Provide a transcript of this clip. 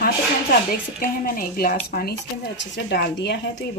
हाँ तो फ्रेंड्स, आप देख सकते हैं मैंने एक गिलास पानी इसके अंदर अच्छे से डाल दिया है। तो ये